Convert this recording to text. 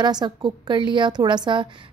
सा कुक कर लिया, थोड़ा सा।